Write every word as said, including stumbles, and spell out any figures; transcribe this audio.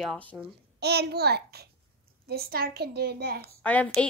Awesome. And look, the star can do this. I have eight.